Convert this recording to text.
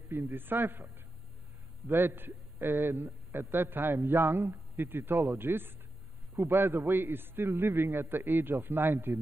Been deciphered, that an at that time young Hittitologist, who by the way is still living at the age of 99,